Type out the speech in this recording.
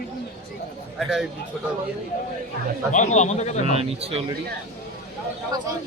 নিচ্ছে অলরেডি।